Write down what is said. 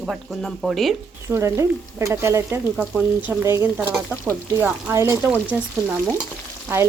పట్టుకుందాం పొడి. చూడండి, బెండకాయలు అయితే ఇంకా కొంచెం వేగిన తర్వాత కొద్దిగా ఆయిల్ అయితే వంచేసుకుందాము. ఆయిల్.